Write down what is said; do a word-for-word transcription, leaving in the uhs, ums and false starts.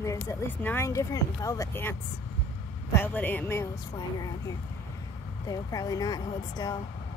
There's at least nine different velvet ants, velvet ant males flying around here. They will probably not hold still.